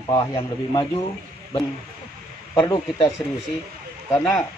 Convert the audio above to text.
Mempawah yang lebih maju perlu kita seriusi karena